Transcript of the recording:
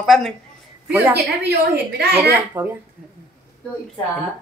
แป๊บนึง พี่สมจิตให้พี่โยเห็นไม่ได้นะ ขอยัง โยอิจฉา